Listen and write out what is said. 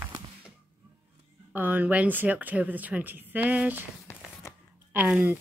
On Wednesday, October the 23rd, and